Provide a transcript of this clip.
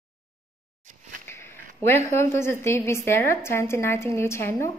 Welcome to the TV Viserra 2019 new channel.